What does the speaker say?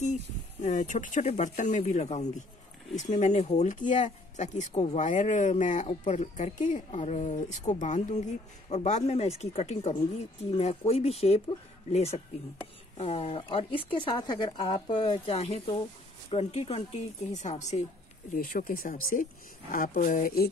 छोटे छोटे बर्तन में भी लगाऊंगी। इसमें मैंने होल किया है ताकि इसको वायर मैं ऊपर करके और इसको बांध दूंगी और बाद में मैं इसकी कटिंग करूंगी कि मैं कोई भी शेप ले सकती हूँ। और इसके साथ अगर आप चाहें तो 20-20 के हिसाब से, रेशो के हिसाब से आप एक।